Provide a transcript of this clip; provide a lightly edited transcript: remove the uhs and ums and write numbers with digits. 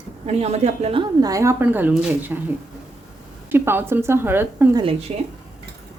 आणि यामध्ये आपल्याला लाह्या पण घालून घ्यायच्या आहे. पाव चमचा हळद पण घालायची आहे.